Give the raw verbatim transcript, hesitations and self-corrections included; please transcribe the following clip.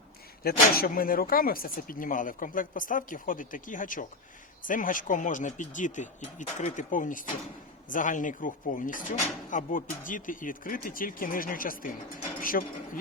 Для того, щоб ми не руками все це піднімали, в комплект поставки входить такий гачок. Цим гачком можна піддіти і відкрити повністю загальний круг повністю, або піддіти і відкрити тільки нижню частину. Щоб